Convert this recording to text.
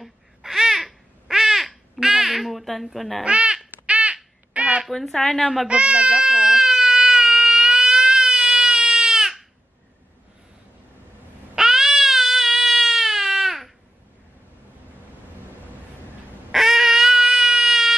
Nakalimutan ko na. Kahapon sana magbablog ako.